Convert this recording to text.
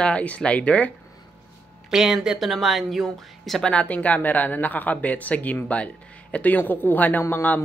Slider. And ito naman yung isa pa nating camera na nakakabit sa gimbal. Ito yung kukuha ng mga